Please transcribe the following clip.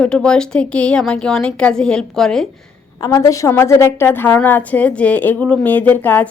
ছোট বয়স থেকেই আমাকে অনেক কাজে হেল্প করে। আমাদের সমাজের একটা ধারণা আছে যে এগুলো মেয়েদের কাজ।